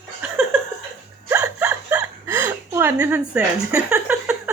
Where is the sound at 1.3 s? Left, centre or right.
Centre.